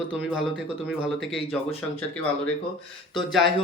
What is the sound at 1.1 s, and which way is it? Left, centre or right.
Speech, centre.